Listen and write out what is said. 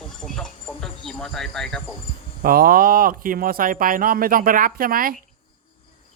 ผมต้องขี่มอเตอร์ไซค์ไปครับผม อ๋อ ขี่มอไซค์ไปเนาะไม่ต้องไปรับใช่ไหม